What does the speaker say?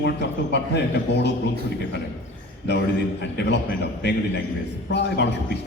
Chattopadhyay একটা বড় গ্রন্থ লিখে ফেলেন, The Origin and Development of Bengali Language, প্রায় 1200 পৃষ্ঠা।